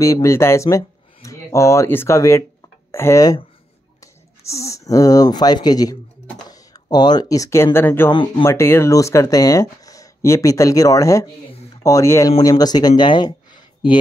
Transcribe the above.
भी मिलता है इसमें। और इसका वेट है 5 kg। और इसके अंदर जो हम मटेरियल यूज़ करते हैं ये पीतल की रॉड है और ये एल्युमिनियम का सिकंजा है। ये।